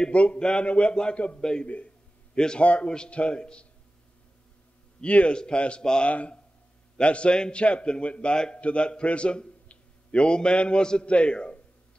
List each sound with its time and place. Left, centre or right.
0.0 s a man's voice: left
5.0 s a man's voice: centre